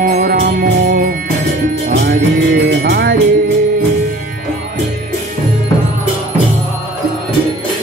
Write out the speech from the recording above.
Rama, Hare Hare.